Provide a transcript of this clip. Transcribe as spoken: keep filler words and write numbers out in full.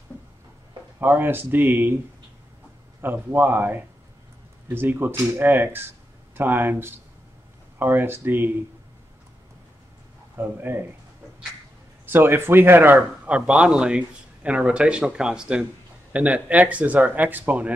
R S D of Y is equal to X times R S D of A. So if we had our, our bond length and our rotational constant, and that X is our exponent,